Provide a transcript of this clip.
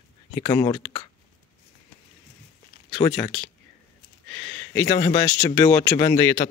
Jaka mordka. Słodziaki. I tam chyba jeszcze było, czy będę je